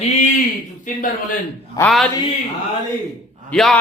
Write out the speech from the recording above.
তিনবার বলেন আলী। আলী। ইয়া।